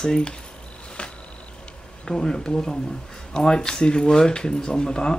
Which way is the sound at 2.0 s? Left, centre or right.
Centre.